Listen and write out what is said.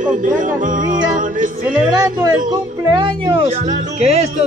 Con gran alegría, celebrando el cumpleaños, que estos